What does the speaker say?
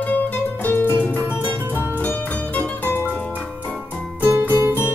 (no speech)